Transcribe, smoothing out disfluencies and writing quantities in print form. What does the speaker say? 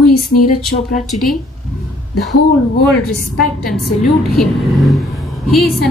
Who is Neeraj Chopra today? The whole world respect and salute him. He is an